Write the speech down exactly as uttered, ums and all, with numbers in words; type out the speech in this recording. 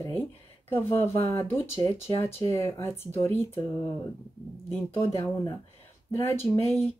Trei, că vă va aduce ceea ce ați dorit uh, din totdeauna. Dragii mei,